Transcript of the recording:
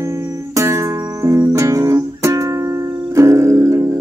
(no speech)